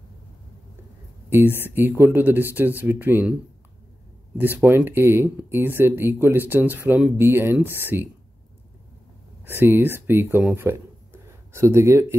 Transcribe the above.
Is equal to the distance between this point A is at equal distance from B and C. C is P comma 5. So they gave